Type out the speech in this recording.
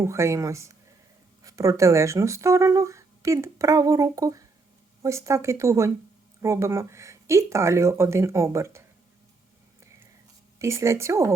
Рухаємось в протилежну сторону під праву руку, ось так і тугонь робимо, і талію один оберт. Після цього